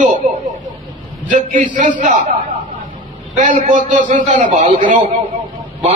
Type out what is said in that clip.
जबकि संस्था पहल को तो संस्था ने बहाल करो।